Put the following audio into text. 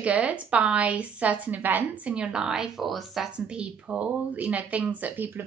Triggered by certain events in your life or certain people, you know, things that people have